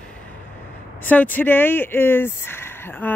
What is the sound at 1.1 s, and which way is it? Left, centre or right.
Speech, centre.